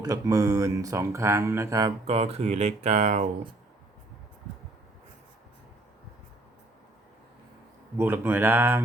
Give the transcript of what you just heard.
หลักหมื่นสองครั้งนะครับ ก็คือเลข9บวกหลักหน่วยล่าง